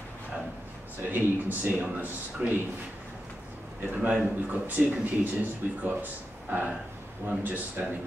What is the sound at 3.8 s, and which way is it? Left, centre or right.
A man's voice, right.